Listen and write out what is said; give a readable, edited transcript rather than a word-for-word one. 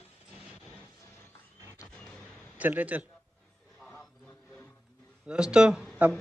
चल रे चल। दोस्तों अब।